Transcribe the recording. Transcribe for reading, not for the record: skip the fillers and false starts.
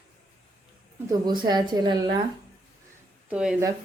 তো বসে আছে লাল্লা। তো এই দেখো।